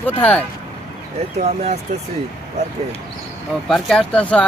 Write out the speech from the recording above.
কোথায়? এই তো আমি আসতেছি পার্কে। ও, পার্কে আসতেছো।